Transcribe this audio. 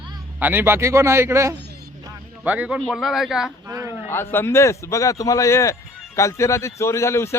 आणि बाकी कोण आहे इकडे? बाकी कोण बोलणार आहे का? आज संदेश बघा तुम्हाला, हे कालची रात्री चोरी झाली उसे.